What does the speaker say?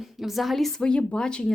Взагалі своє бачення.